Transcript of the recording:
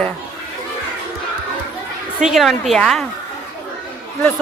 சீக்கிரம் வந்துட்டியா? இல்லை.